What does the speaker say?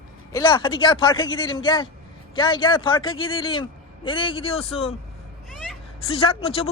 Ela hadi gel parka gidelim gel. Gel gel parka gidelim. Nereye gidiyorsun? Sıcak mı çabuk?